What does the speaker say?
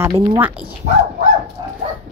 Bên ngoại.